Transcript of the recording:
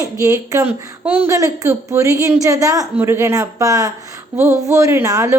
ஏக்கம் உங்களுக்கு புரிகின்றதா முருகனப்பா? ஒவ்வொரு நாளும்.